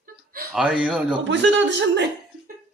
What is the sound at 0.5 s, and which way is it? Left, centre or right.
Speech, centre.